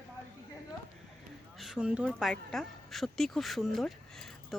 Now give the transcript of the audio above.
সুন্দর পার্কটা, সত্যিই খুব সুন্দর। তো।